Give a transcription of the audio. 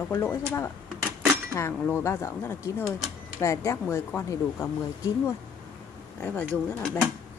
Nó có lỗi các bác ạ. Hàng lồi bao giờ cũng rất là kín hơi. Về tép 10 con thì đủ cả 10 kín luôn. Đấy, và dùng rất là bền.